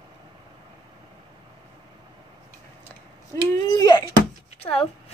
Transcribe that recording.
Yes. So.